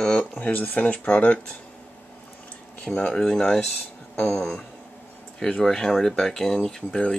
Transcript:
So here's the finished product. Came out really nice. Here's where I hammered it back in. You can barely